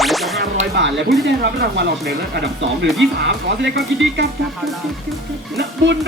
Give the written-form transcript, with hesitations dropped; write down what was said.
500 บาท และผู้ที่ได้รับรางวัลรองชนะเลิศอันดับ 2 หรือที่ 3 ขอแสดงความยินดีกับ ณบุญ